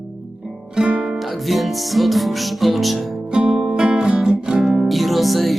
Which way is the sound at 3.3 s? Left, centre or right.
Centre.